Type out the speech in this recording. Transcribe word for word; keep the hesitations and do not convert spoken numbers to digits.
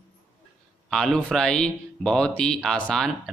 आलू फ्राई बहुत ही आसान।